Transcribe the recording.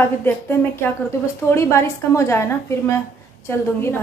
अभी देखते हैं मैं क्या करती हूँ, बस थोड़ी बारिश कम हो जाए ना फिर मैं चल दूंगी।